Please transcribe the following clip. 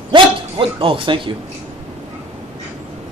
What? What? Oh, thank you.